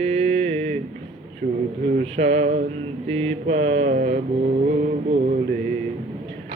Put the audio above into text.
শুধু শান্তি পাবো বলে।